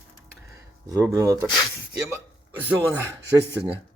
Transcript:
Зроблена така система. Ось вона, шестерня.